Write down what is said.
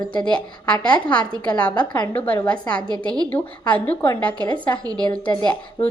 ಹಠಾತ್ ಆರ್ಥಿಕ ಲಾಭ ಕಂಡುಬರುವ ಸಾಧ್ಯತೆ ಇದ್ದು ಅಂದುಕೊಂಡ ಕೆಲಸ ಈಡೇರುತ್ತದೆ.